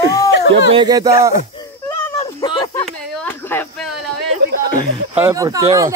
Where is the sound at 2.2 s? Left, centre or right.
Centre.